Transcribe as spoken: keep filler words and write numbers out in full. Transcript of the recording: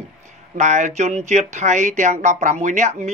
ដែលជនជាតិថៃទាំងដប់ប្រាំមួយនាក់។